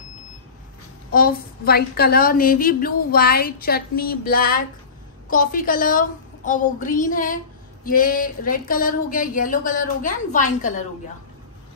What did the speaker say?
Off white colour, navy blue, white, chutney, black, coffee colour और वो green है, ये रेड कलर हो गया, येलो कलर हो गया and wine colour हो गया।